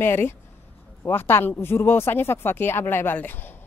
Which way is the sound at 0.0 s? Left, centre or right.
Left.